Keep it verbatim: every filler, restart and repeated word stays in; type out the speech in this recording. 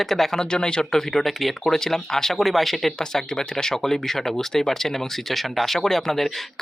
দেখানোর জন্য এই ছোট্ট ভিডিওটা ক্রিয়েট করেছিলাম। আশা করি বাইশে টেট পাস চাকরি প্রার্থীরা সকলেই বিষয়টা বুঝতেই পারছেন এবং সিচুয়েশনটা আশা করি আপনাদের।